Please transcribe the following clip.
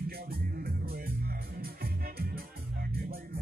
Que abrirle rueda, pa' que baile.